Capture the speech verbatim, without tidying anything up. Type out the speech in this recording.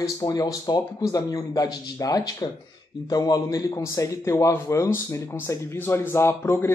Corresponde aos tópicos da minha unidade didática. Então o aluno ele consegue ter o avanço, né, ele consegue visualizar a progressão.